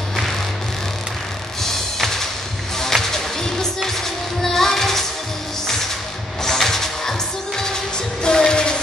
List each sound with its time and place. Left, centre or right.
1.6 s music: centre
6.4 s music: centre